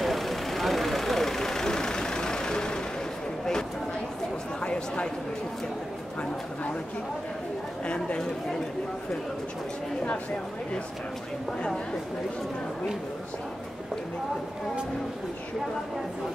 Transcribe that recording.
Pastry baker was the highest title you could get at the time of the monarchy, and they have really an incredible choice of cakes and cookies. And decoration in the windows, they make them all with sugar and.